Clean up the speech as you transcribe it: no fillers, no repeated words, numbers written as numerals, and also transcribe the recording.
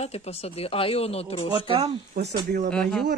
Ти посадила. А, і воно трошки. Отам посадила майор.